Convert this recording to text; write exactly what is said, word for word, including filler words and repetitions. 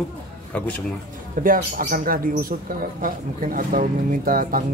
Bagus semua. Tapi akankah diusut, Pak, mungkin atau meminta tanggung